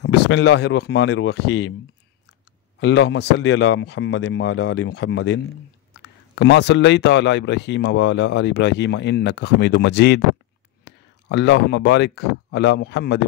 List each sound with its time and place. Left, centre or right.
0.0 s speech: left
2.8 s speech: left